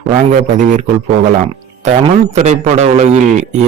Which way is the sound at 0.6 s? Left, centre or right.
Right.